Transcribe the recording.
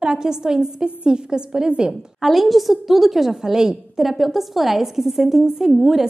para questões específicas, por exemplo. Além disso tudo que eu já falei, terapeutas florais que se sentem inseguras